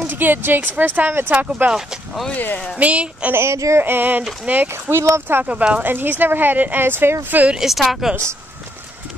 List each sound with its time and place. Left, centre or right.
0.0 s speech: right
1.3 s a woman's voice: right
2.3 s speech: left
2.8 s a woman's voice: right
3.3 s speech: right
3.8 s speech: right
4.9 s speech: right
5.4 s a woman's voice: right
5.9 s speech: right
7.5 s speech: centre